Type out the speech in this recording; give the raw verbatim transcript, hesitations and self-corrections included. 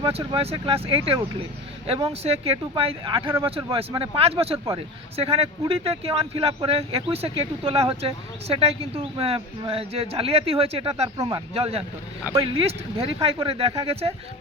বছর বয়সে ক্লাস এইটে উঠলে এবং সে কেটু পায় আঠারো বছর বয়স, মানে পাঁচ বছর পরে, সেখানে কুড়িতে কে one fill up করে একুশে কেটু তোলা হচ্ছে, সেটাই কিন্তু আহ, উম, যে জালিয়াতি হয়েছে এটা তার প্রমাণ জলজান্ত। ওই লিস্ট ভেরিফাই করে দেখা গেছে।